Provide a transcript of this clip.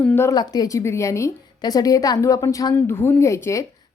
सुंदर लागते याची बिर्याणी. त्यासाठी हे तांदूळ आपण छान धुवून घ्यायचे आहेत.